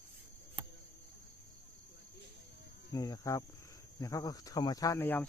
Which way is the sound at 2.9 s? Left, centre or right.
Centre.